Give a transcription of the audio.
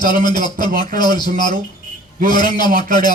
చాలామంది వక్తలు మాట్లాడవలసి ఉన్నారు. వివరంగా మాట్లాడే.